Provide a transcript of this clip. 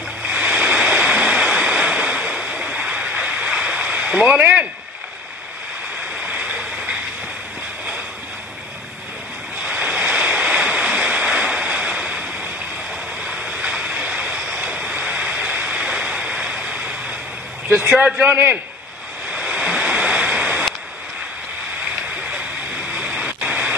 Come on in. Just charge on in.